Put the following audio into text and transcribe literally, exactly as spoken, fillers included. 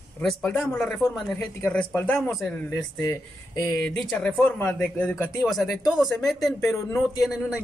Respaldamos la reforma energética, respaldamos el, este, eh, dicha reforma de, educativa, o sea, de todo se meten, pero no tienen una